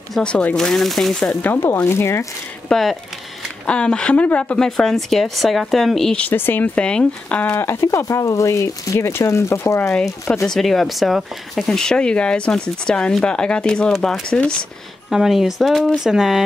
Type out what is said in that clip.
There's also like random things that don't belong in here, but I'm gonna wrap up my friend's gifts. I got them each the same thing. I think I'll probably give it to them before I put this video up so I can show you guys once it's done, but I got these little boxes. I'm gonna use those, and then